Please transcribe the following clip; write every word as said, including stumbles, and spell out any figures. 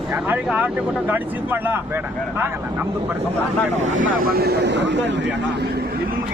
ಈಗ R T ಕೊಟ್ಟ ಗಾಡಿ ಸೀಸ್ ಮಾಡ್ಲಾ? ಬೇಡ, ಆಗಲ್ಲ. ನಮ್ದು ಪರಿಸ್ಥಿತಿ. ನಿಮ್ಗೆ.